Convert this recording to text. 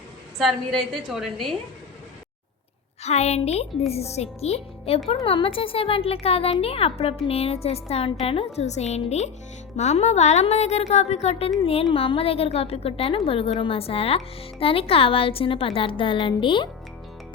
Sir మీరైతే చూడండి. Hi అండి, this is Chakki. ఎప్పుడు మా అమ్మ చేసే వంటలు కాదండి, అప్పుడప్పుడు నేను చేస్తూ ఉంటాను, చూసేయండి. మా అమ్మ వాళ్ళమ్మ దగ్గర కాపీ కొట్టింది, నేను మా అమ్మ దగ్గర కాపీ కొట్టాను. బొలుగురు మసాలా, దానికి కావాల్సిన పదార్థాలండి.